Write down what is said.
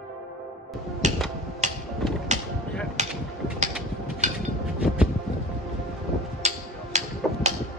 Yeah.